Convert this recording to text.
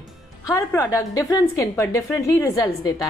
हर product different skin पर differently results देता है।